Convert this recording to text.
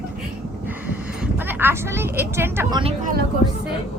মানে আসলে এই ট্রেনটা অনেক ভালো করছে।